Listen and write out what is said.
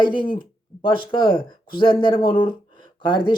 Ailenin başka kuzenlerin olur, kardeş.